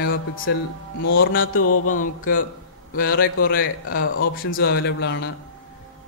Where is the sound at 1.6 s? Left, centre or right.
Left.